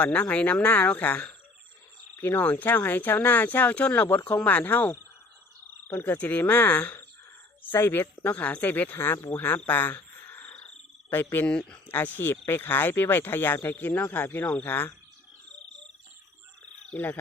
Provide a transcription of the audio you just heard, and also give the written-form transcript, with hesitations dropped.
น้ำไหน้ำหน้าเนาะค่ะ พี่น้องชาวไหชาวนาชาวชนบทของบ้านเฮา เพิ่นก็สิได้มา ใส่เบ็ดเนาะค่ะใส่เบ็ดหาปูหาปลา ไปเป็นอาชีพไปขายไปไว้ทายางทากินเนาะค่ะ พี่น้องค่ะ นี่แหละค่ะ